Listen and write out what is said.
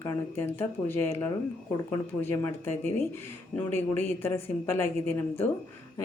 ಕಾಣುತ್ತೆ ಅಂತ ಪೂಜೆ ಎಲ್ಲರೂ ಕೂಡ್ಕೊಂಡು ಪೂಜೆ ಮಾಡ್ತಾಯಿದ್ದೀವಿ. ನೋಡಿ, ಗುಡಿ ಈ ಥರ ಸಿಂಪಲ್ ಆಗಿದೆ ನಮ್ಮದು.